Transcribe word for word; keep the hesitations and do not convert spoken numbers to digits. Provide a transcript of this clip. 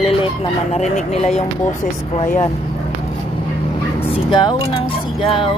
Maliliit naman, narinig nila yung boses ko. Ayan. Sigaw ng sigaw.